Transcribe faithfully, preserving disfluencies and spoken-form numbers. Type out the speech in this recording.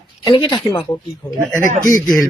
এনেকে থাকিম আকৌ কি কৰিম। এনে কি কি?